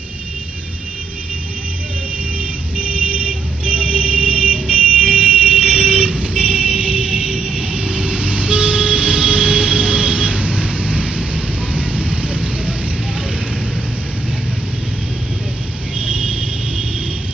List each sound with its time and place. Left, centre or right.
2.8 s vehicle: right
16.0 s vehicle: right